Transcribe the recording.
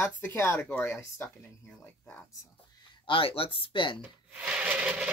That's the category. I stuck it in here like that. So, all right, let's spin.